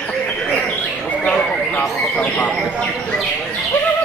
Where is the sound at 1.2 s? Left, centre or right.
Centre.